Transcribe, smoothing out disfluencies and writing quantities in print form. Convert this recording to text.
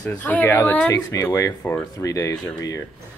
This is the gal that takes me away for 3 days every year.